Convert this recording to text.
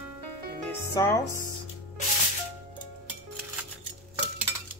And this sauce.